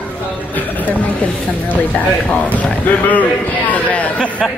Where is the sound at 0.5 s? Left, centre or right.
Left.